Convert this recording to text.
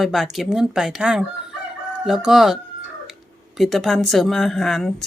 บาทเก็บเงินปลายทาง แล้วก็ผลิตภัณฑ์เสริมอาหาร